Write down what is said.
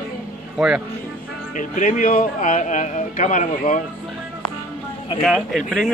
Muy bien. El premio a cámara, por favor. Acá. El premio.